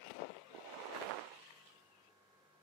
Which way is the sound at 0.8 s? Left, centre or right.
Right.